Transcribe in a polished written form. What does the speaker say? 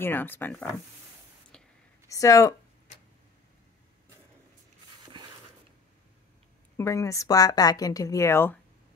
You know, spun from. So, bring the splat back into view.